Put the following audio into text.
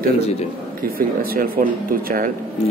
Consider giving a cell phone to child.